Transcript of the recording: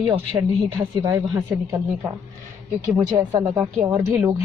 Option नहीं था सिवाय वहाँ से निकलने का, क्योंकि मुझे ऐसा लगा कि और भी लोग।